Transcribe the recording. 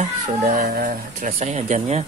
Sudah selesai ajannya.